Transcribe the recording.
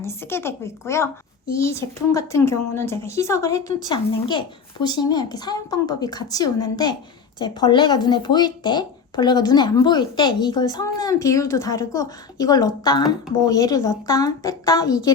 쓰게 되고 있고요. 이 제품 같은 경우는 제가 희석을 해두지 않는 게 보시면 이렇게 사용 방법이 같이 오는데 이제 벌레가 눈에 보일 때, 벌레가 눈에 안 보일 때 이걸 섞는 비율도 다르고 이걸 넣었다, 뭐 얘를 넣었다, 뺐다 이게.